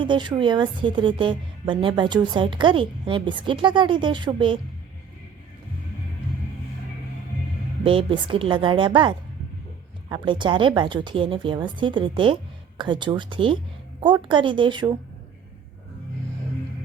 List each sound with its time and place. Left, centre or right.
0.0 s a woman's voice: centre
7.9 s a woman's voice: right